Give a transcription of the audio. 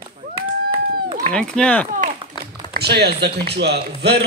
Pięknie! Przejazd zakończyła Weronika.